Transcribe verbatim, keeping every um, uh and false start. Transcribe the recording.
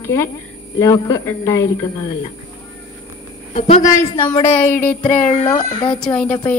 Lock ഉണ്ടായിരിക്കുന്നതല്ല. അപ്പോൾ guys, നമ്മുടെ video ഇത്രയേ ഉള്ളൂ. ഇവിടെ വെച്ച് വൈൻഡപ്പ്.